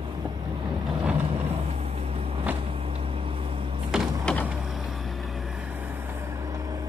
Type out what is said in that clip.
(no speech)